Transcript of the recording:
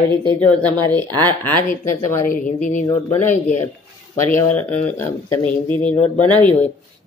આવી રીતે જો તમારે આ રીતના તમારે હિન્દીની નોટ બનાવી દે, પર્યાવરણ તમે હિન્દીની નોટ બનાવી હોય.